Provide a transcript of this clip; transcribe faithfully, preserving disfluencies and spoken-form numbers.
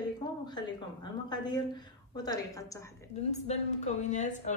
عليكم وخليكم مع المقادير وطريقه التحضير. بالنسبة للمكونات.